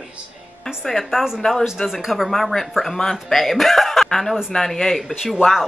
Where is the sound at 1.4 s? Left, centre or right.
Left.